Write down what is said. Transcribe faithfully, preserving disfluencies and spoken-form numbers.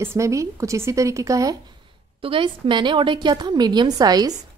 इसमें भी कुछ इसी तरीके का है। तो गाइस मैंने ऑर्डर किया था मीडियम साइज़।